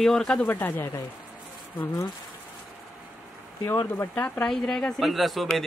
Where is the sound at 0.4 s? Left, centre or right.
Left.